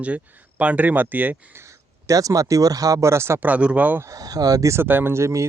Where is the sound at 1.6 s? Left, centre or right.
Right.